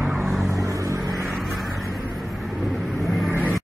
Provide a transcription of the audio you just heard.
(no speech)